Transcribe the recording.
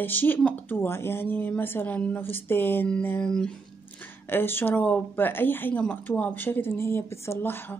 شيء مقطوع، يعني مثلا فستان، شراب، اي حاجة مقطوعة شافت ان هي بتصلحها.